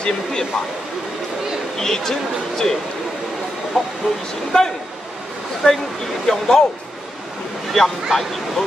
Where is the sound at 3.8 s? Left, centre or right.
Centre.